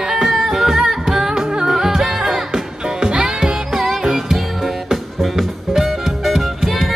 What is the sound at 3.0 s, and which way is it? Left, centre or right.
Music, right.